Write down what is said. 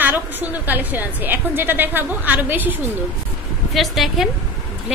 আরো সুন্দর কালেকশন আছে। এখন যেটা দেখাবো আরো বেশি সুন্দর। ফার্স্ট দেখেন।